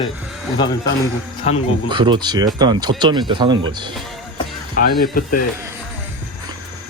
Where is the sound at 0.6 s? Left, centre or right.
Centre.